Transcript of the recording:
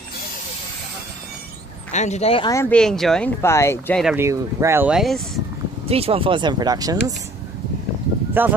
And today I am being joined by JW Railways, 32147 Productions, South.